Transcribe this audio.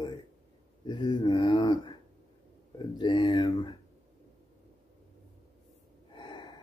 This is not a damn.